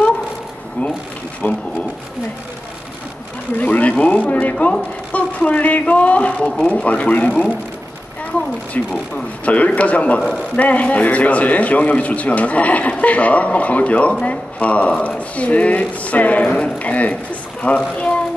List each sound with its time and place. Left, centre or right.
1.4 s speech: left
3.5 s speech: left
8.8 s speech: left